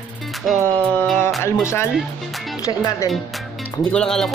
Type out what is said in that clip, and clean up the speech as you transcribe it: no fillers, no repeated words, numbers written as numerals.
Almusal. Check natin. Hindi ko lang alam.